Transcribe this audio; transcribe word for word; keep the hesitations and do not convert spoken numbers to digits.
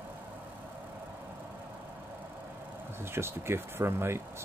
This is just a gift for a mate.